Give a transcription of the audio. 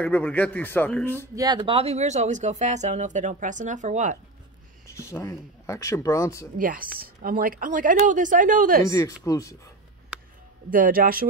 Gonna be able to get these suckers. Yeah, the Bobby Weirs always go fast. I don't know if they don't press enough or what. Just saying. Action Bronson. Yes. I'm like, I know this, I know this. Indie exclusive. The Joshua.